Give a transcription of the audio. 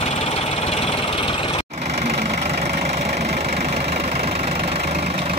(no speech)